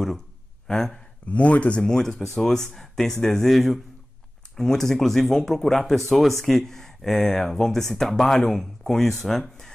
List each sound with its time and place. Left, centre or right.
0.7 s speech: centre
1.3 s speech: left; by 9.7 s centre